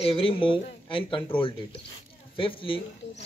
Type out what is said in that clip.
Every move and controlled it. Fifthly,